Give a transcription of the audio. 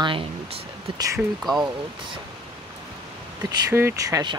Find the true gold, the true treasure.